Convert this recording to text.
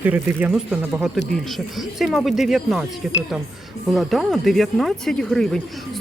4,90 набагато більше. Це, мабуть, 19, ото там була, да, 19 гривень.